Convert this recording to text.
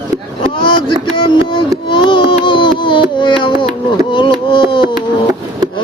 আজ কেন গো এমন হলো?